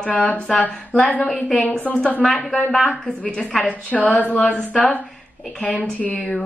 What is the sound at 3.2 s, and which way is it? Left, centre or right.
A woman's voice, left.